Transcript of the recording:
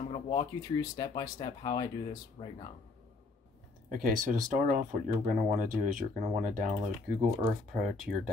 I'm going to walk you through step by step how I do this right now. Okay, so to start off, what you're going to want to do is you're going to want to download Google Earth Pro to your